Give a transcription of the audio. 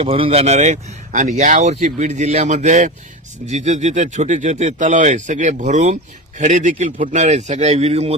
भरून जाणार आहे. आणि यावर्षी बीड जिल्ह्यामध्ये जिथे जिथे छोटे छोटे तलाव आहे सगळे भरून खडे देखील फुटणार आहे. सगळ्या विहिरीमधून.